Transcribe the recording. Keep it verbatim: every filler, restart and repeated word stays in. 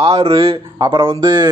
ஆறு, அப்புறம் வந்து.